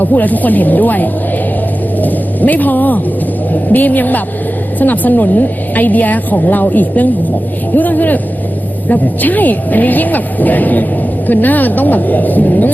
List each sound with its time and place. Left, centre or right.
0.0 s a woman's voice: left